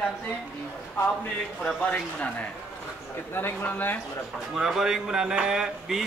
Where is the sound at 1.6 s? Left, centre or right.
Left.